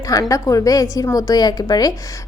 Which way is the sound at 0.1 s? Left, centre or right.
Left.